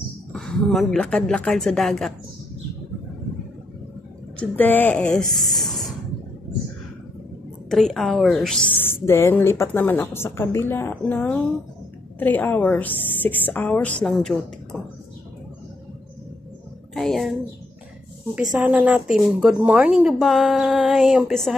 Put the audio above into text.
Maglakad-lakad sa dagat. Today is 3 hours. Then, lipat naman ako sa kabila ng 3 hours. 6 hours lang duty ko. Ayan. Umpisahan na natin. Good morning, Dubai! Umpisahan.